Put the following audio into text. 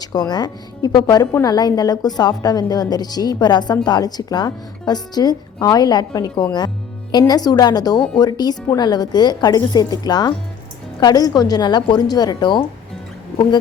வச்சுக்கோங்க. இப்போ பருப்பும் நல்லா இந்த அளவுக்கு சாஃப்டாக வெந்து வந்துருச்சு. இப்போ ரசம் தாளிச்சிக்கலாம். First oil add பண்ணிக்கோங்க. எண்ணெய் சூடானதும் ஒரு டீஸ்பூன் அளவுக்கு கடுகு சேர்த்துக்கலாம். கடுகு கொஞ்சம் நல்லா பொரிஞ்சு வரட்டும். உங்கள்